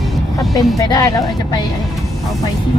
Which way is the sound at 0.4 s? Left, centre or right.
Centre.